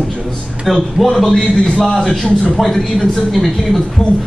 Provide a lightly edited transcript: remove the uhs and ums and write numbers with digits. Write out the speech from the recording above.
They'll want to believe these lies are true to the point that even Cynthia McKinney with proof.